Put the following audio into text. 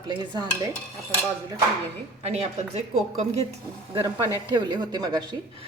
आपलं हे झालंय, आपण बाजूला ठेवूया हे. आणि आपण जे कोकम गरम पाण्यात ठेवले होते मगाशी.